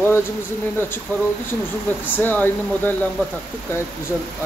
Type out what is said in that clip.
Bu aracımızın önü açık far olduğu için uzun ve kısaya aynı model lamba taktık. Gayet güzel.